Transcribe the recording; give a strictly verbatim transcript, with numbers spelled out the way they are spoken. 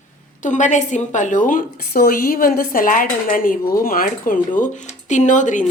ತುಂಬಾ simple. So ಈ ಒಂದು ಸಲಾಡನ್ನು ನೀವು ಮಾಡಿಕೊಂಡು ತಿನ್ನೋದ್ರಿಂದ.